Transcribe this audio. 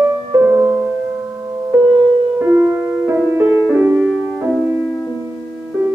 (no speech)